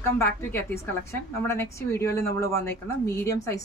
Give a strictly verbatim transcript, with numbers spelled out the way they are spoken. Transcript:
Welcome back to Cathy's Collection. നമ്മുടെ next വീഡിയോയിൽ നമ്മൾ വന്നേക്കുന്ന മീഡിയം സൈസ്.